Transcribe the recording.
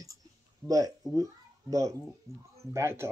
But back to.